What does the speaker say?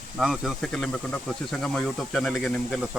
ನಾನು ಚಂದ್ರಶೇಖರ್ ಲಿಂಬೆಕೊಂಡ, ಕೃಷಿ ಸಂಗಮ ಯೂಟ್ಯೂಬ್ ಚಾನೆಲ್ಗೆ ನಿಮಗೆಲ್ಲ.